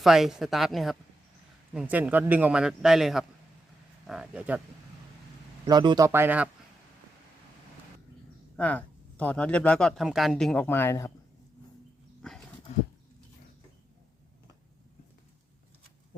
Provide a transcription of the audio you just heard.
ไฟสตาร์ทเนี่ยครับ หนึ่งเส้นก็ดึงออกมาได้เลยครับ เดี๋ยวจะ รอดูต่อไปนะครับ ถอดน็อตเรียบร้อยก็ทำการดึงออกมานะครับ